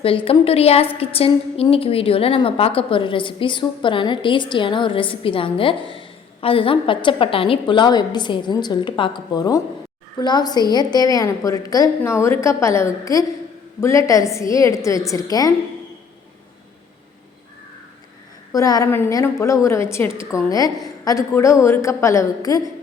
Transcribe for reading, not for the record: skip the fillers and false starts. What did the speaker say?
Welcome to Riyas kitchen. இன்றைக்கி வீடியோவில் நம்ம பார்க்க போகிற ரெசிபி சூப்பரான டேஸ்டியான ஒரு ரெசிபி தாங்க. அதுதான் பச்சை பட்டாணி புலாவ் எப்படி செய்யுதுன்னு சொல்லிட்டு பார்க்க போகிறோம். புலாவ் செய்ய தேவையான பொருட்கள், நான் ஒரு கப் அளவுக்கு புல்லட் அரிசியை எடுத்து வச்சுருக்கேன். ஒரு அரை மணி நேரம் போல் ஊற வச்சு எடுத்துக்கோங்க. அது கூட ஒரு கப் அளவுக்கு